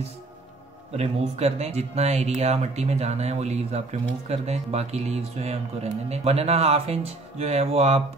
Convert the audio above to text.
Remove कर दें। जितना एरिया मिट्टी में जाना है वो लीव्स आप रिमूव कर दें, बाकी लीव्स जो है उनको रहने दें। 1.5 इंच जो है वो आप।